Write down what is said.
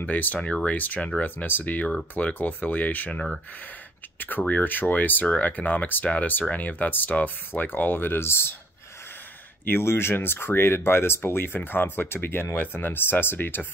Based on your race, gender, ethnicity, or political affiliation, or career choice, or economic status, or any of that stuff. Like, all of it is illusions created by this belief in conflict to begin with, and the necessity to